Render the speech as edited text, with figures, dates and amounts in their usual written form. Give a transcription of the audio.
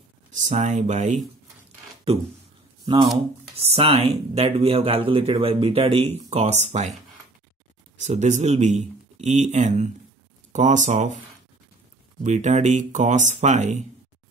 psi by 2. Now psi that we have calculated by beta d cos phi. So this will be En cos of beta d cos phi.